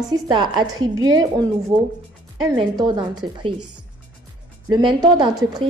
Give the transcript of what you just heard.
Consiste à attribuer au nouveau un mentor d'entreprise. Le mentor d'entreprise.